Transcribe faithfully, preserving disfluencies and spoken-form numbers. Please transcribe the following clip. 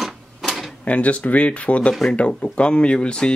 and just wait for the printout to come. You will see.